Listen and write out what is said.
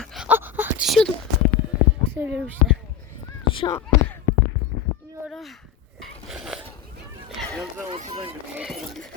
Ah, ah, düşüyordum. Söylüyorum işte. Şu an. İniyorum. Biraz daha ortadan gidin. Ortadan.